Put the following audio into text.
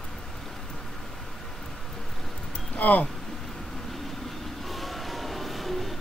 Oh.